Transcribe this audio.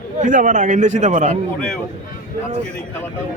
সীতাপাড়া, কিন্তু সীতাপাড়া। পরেও আজকের এই খেলাটা।